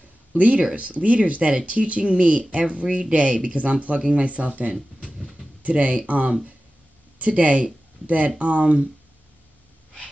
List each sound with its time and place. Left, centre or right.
0.3 s speech: right